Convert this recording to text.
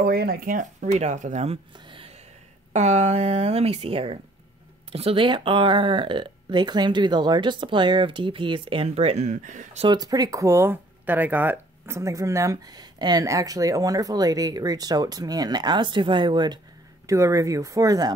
Away and I can't read off of them. Let me see here. So they claim to be the largest supplier of DPs in Britain. So it's pretty cool that I got something from them. And actually, a wonderful lady reached out to me and asked if I would do a review for them.